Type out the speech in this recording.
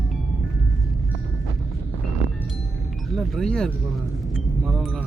எல்லாம் ட்ரையாக இருக்குது பாருங்க மரம்லாம்.